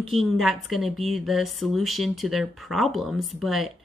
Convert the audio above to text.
Thinking that's going to be the solution to their problems. But